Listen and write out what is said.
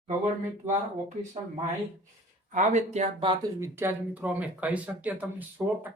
Government દ્વારા official માહિતી આવે ત્યારબાદ જ વિદ્યાર્થી મિત્રો અમે કહી શકીએ તમને 100%.